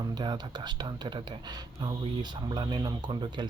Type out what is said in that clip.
ನಮ್ಮದೇ ಆದ ಕಷ್ಟ ಅಂತ ಇರುತ್ತೆ. ನಾವು ಈ ಸಂಬಳನೇ ನಂಬಿಕೊಂಡು ಕೆಲಸ.